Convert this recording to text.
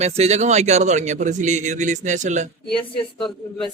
Message ഒക്കെ വായിക്കാറ് തുടങ്ങി അപ്പൊ റിലീസിന് ശേഷമുള്ള? യെസ്.